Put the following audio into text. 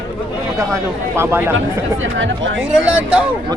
Magkakano? Pabala. Mura lang daw.